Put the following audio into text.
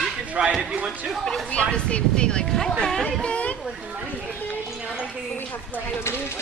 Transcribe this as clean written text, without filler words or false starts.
You can try it if you want to. But we have the same thing, like, hi, Ben. You know, like we have like.